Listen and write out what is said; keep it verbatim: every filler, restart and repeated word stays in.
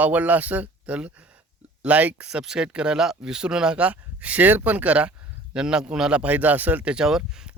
आवडला असेल तर लाईक, सबस्क्राईब करायला विसरू नका. शेअर पण करा ज्यांना कुणाला फायदा असेल त्याच्यावर.